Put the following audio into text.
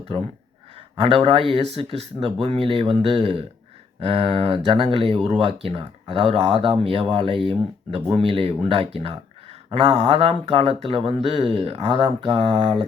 ஸ்தோத்திரம். ஆண்டவராகிய இயேசு கிறிஸ்து இந்த பூமியிலே வந்து ஜனங்களை உருவாக்கினார். அதாவது ஆதாம் ஏவாளையும் இந்த பூமியிலே உண்டாக்கினார். ஆனால் ஆதாம் காலத்தில் வந்து ஆதாம் கால.